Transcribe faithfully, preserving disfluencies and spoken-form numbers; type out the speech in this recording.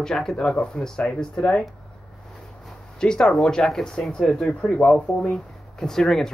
Jacket that I got from the Savers today. G-Star Raw jackets seem to do pretty well for me, considering it's